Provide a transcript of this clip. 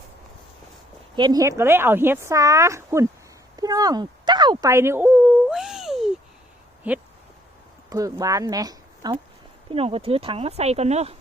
เห็นเห็ดก็เลยเอาเห็ดซาคุณพี่น้องก้าวไปนี่โอ้ย เห็ด เผือกหวานไหมเอาพี่น้องก็ถือถังมาใส่ก่อนเนอะ